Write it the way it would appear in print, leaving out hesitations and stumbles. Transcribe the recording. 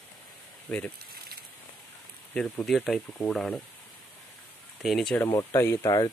വരും. ഇതൊരു പുതിയ ടൈപ്പ് കൂടാണ്. തേനീച്ചയുടെ മുട്ട ഈ താഴെ.